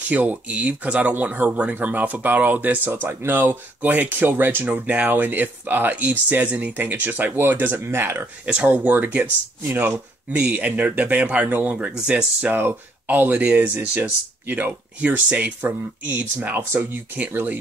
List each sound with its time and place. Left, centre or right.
0.1 s speech: right
4.6 s speech: right
8.5 s speech: right
12.5 s speech: right
13.7 s speech: right